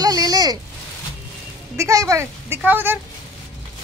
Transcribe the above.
ले ले, दिखा एक बार, दिखाओ उधर।